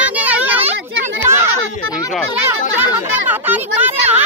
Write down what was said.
इंसाफ।